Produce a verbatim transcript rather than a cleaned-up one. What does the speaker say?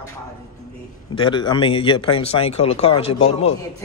That is, I mean, yeah, paint the same color car and just bolt them up.